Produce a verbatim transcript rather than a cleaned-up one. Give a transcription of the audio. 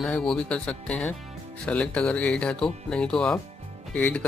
है वो भी कर सकते हैं सेलेक्ट अगर एड है तो, नहीं तो आप एड।